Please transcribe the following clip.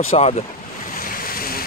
Alçada.